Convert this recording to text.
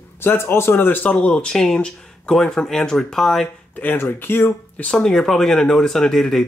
So that's also another subtle little change going from Android Pie to Android Q. It's something you're probably going to notice on a day-to-day